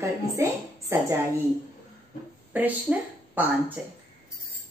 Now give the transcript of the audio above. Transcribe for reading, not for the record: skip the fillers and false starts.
इसे सजाई। प्रश्न 5।